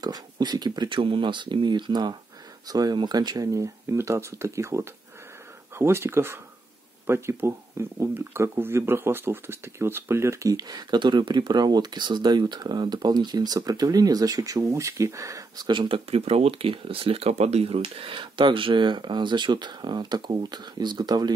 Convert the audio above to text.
Усики, причем у нас имеют на своем окончании имитацию таких вот хвостиков по типу, как у виброхвостов, то есть такие вот спойлерки, которые при проводке создают дополнительное сопротивление, за счет чего усики, скажем так, при проводке слегка подыгрывают. Также за счет такого вот изготовления